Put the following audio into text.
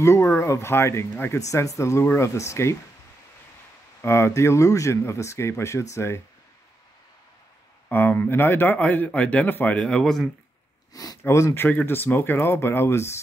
Lure of hiding. I could sense the lure of escape. The illusion of escape, I should say. And I identified it. I wasn't triggered to smoke at all, but I was